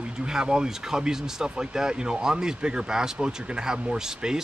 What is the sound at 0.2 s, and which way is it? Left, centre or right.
A man's voice, centre.